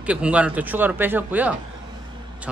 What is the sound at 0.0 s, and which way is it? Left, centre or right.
Speech, centre.